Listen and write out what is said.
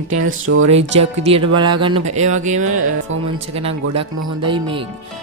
Internal storage එකක් විදියට බලා ගන්න. ඒ වගේම පර්ෆෝමන්ස් එක නම් ගොඩක්ම හොඳයි මේ.